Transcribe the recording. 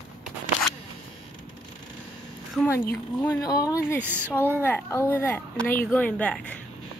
Come on, you won all of this, all of that, all of that, and now you're going back.